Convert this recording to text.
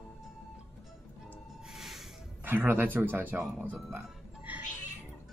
他说他就叫酵母，怎么办？